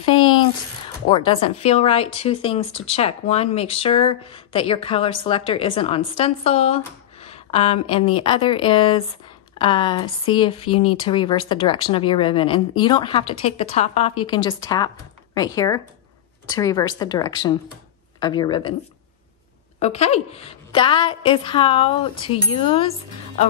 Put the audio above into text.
Faint or it doesn't feel right, two things to check. One, make sure that your color selector isn't on stencil. And the other is see if you need to reverse the direction of your ribbon. And you don't have to take the top off. You can just tap right here to reverse the direction of your ribbon. Okay, that is how to use a